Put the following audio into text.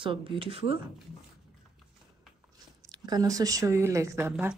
So beautiful. I can also show you like the bath.